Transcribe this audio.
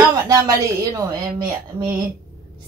Normally, you know, mi